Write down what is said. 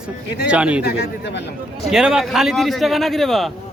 জানিয়ে দেবেন। কে রে বা, খালি 30 টাকা নাকি রে বা?